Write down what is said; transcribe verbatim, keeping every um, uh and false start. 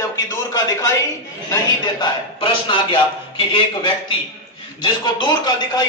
जबकि दूर का दिखाई नहीं देता है। प्रश्न आ गया कि एक व्यक्ति जिसको दूर का दिखाई